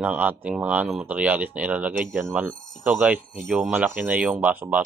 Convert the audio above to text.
Ng ating mga materyales na ilalagay dyan. Ito guys, medyo malaki na yung baso-baso.